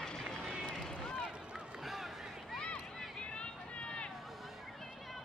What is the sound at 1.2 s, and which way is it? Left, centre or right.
Run, centre.